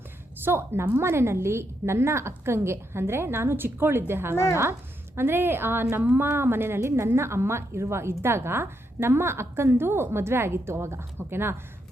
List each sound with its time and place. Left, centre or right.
0.4 s a woman's voice: right
6.0 s a woman's voice: right
6.2 s a woman's voice: right